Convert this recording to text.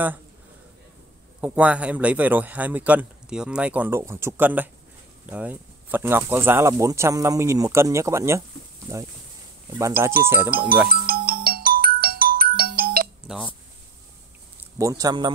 Hôm qua em lấy về rồi 20 cân, thì hôm nay còn độ khoảng chục cân đây. Đấy, Phật ngọc có giá là 450.000 một cân nhé các bạn nhé. Đấy, bán giá chia sẻ cho mọi người. Đó, 450.